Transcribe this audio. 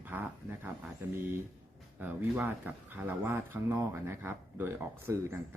พระนะครับ อาจจะมี วิวาทกับฆราวาสข้างนอกนะครับ โดยออกสื่อต่าง